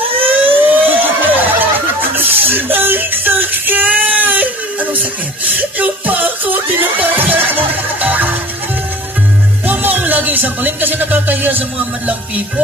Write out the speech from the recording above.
Ang sakit! Anong sakit? Yung paa ko, tinapakan mo. Huwag mo ang lagi sampalin kasi nakakahiya sa mga madlang people.